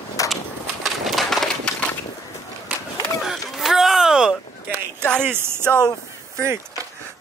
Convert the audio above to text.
Bro! That is so freak.